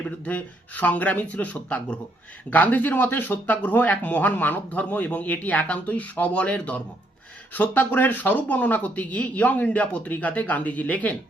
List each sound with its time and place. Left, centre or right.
0.3 s speech: left